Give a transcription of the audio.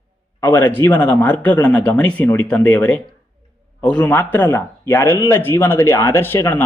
ಅವರ ಜೀವನದ ಮಾರ್ಗಗಳನ್ನು ಗಮನಿಸಿ ನೋಡಿ ತಂದೆಯವರೇ. ಅವರು ಮಾತ್ರ ಅಲ್ಲ, ಯಾರೆಲ್ಲ ಜೀವನದಲ್ಲಿ ಆದರ್ಶಗಳನ್ನು